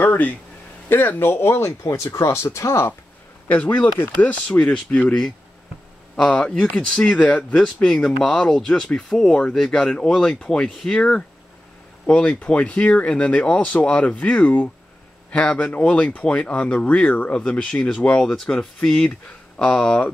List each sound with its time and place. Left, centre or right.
0.0 s a sound: left
0.8 s speech: left
3.4 s speech: left
6.1 s speech: centre